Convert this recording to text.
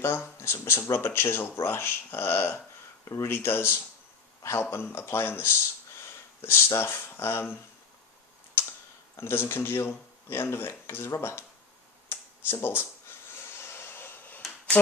It's a rubber chisel brush. It really does help in applying this stuff, and it doesn't congeal the end of it because it's rubber. Simples.